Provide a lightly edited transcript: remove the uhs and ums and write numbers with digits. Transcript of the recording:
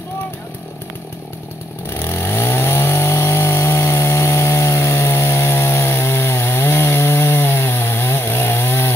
More?